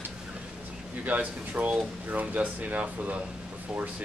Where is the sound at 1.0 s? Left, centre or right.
Right.